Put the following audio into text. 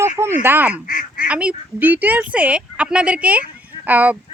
রকম দাম আমি ডিটেলসে আপনাদেরকে।